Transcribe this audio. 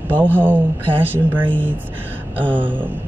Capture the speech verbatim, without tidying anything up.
Boho passion braids, um,